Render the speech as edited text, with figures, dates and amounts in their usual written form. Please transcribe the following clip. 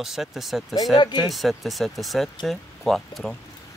777 777 4.